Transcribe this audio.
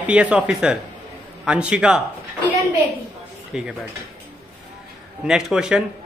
IPS officer Anshika. Kiran Bedi. ठीक है, बैठ। Next question.